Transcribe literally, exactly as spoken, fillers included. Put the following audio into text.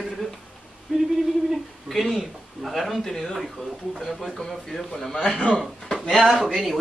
Mire, mire, mire, mire. Kenny, agarra un tenedor, hijo de puta, no podés comer fideos con la mano. Me da asco, Kenny.